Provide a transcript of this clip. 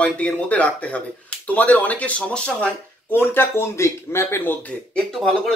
Poynting এর মধ্যে রাখতে হবে। তোমাদের অনেকের সমস্যা হয় কোনটা কোন দিক ম্যাপের মধ্যে, একটু ভালো করে।